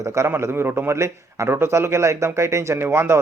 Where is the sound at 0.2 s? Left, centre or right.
Right.